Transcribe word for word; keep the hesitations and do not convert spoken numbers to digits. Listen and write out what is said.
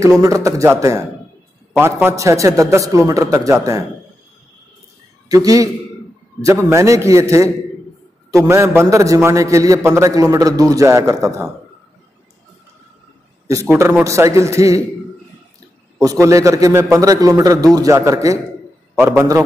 Kilometre तक जाते हैं, पांच पांच छह छह दस दस किलोमीटर तक जाते हैं। क्योंकि जब मैंने किए थे तो मैं बंदर जिमाने के लिए पंद्रह किलोमीटर दूर जाया करता था। स्कूटर मोटरसाइकिल थी, उसको लेकर के मैं पंद्रह किलोमीटर दूर जा करके और बंदरों।